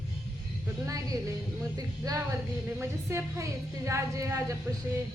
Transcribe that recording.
पण नाही गेले. मग ते गावात गेले, म्हणजे सेफ आहे तिच्या आजी आजापाशी.